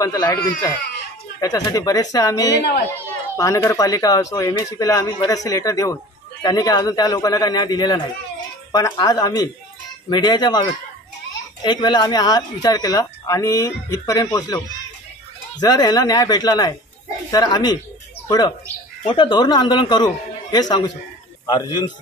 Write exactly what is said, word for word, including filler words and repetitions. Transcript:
लोकांचं लाईट बिलचं आहे, त्याच्यासाठी बरेचसे आम्ही महानगरपालिका असो, M S C पीला आम्ही बरेचसे लेटर देऊन त्यांनी काय अजून त्या लोकांना काय न्याय दिलेला नाही. पण आज आम्ही मीडियाच्या मागत एक वेळा आम्ही हा विचार केला आणि इथपर्यंत पोचलो. जर यांना न्याय भेटला नाही तर आम्ही पुढं मोठं धोरण आंदोलन करू हे सांगू शकतो. अर्जुन.